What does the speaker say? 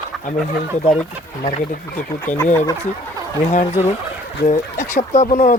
আমি সেখান ডাইরেক্ট মার্কেটে থেকে কুইটটা নিয়ে এসেছি। নিয়ে হওয়ার জন্য যে এক সপ্তাহ 15।